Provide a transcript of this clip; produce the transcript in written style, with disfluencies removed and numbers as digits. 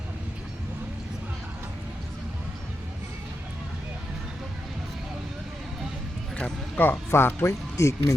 นะครับก็ฝากไว้อีกหนึ่ง